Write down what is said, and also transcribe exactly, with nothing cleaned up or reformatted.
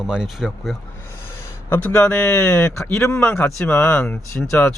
많이 줄였고요. 아무튼간에 가- 이름만 같지만 진짜.